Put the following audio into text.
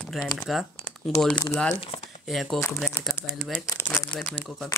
Brand का gold गुलाल, यह कोक ब्रांड का वेलवेट, वेलवेट में कोका।